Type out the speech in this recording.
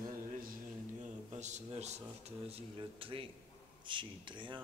Basso verso alto della sigla 3C 3A.